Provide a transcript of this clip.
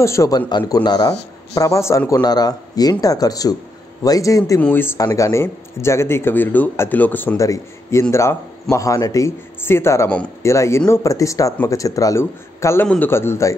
శోభన్ అనుకున్నారా, ప్రభాస్ అనుకున్నారా, ఏంటా ఖర్చు? వైజయంతి మూవీస్ అనగానే జగదేక వీరుడు, అతిలోక సుందరి, ఇంద్ర, మహానటి, సీతారామం ఇలా ఎన్నో ప్రతిష్టాత్మక చిత్రాలు కళ్ళ ముందు కదులుతాయి.